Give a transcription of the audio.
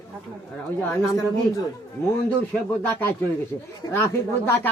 ওই যে নামটা কি? মঞ্জুর, সে বোধ কাজ চলে গেছে। রাফিক বোধ।